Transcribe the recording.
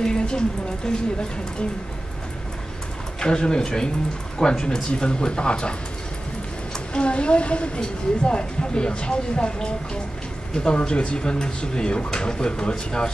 一个进步了，对自己的肯定。但是那个全英冠军的积分会大涨。嗯，因为它是顶级赛，它比超级赛还要高。那到时候这个积分是不是也有可能会和其他？